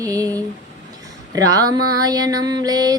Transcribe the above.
రామాయణంలే.